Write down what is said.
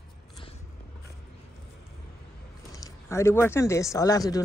I already worked on this. All I have to do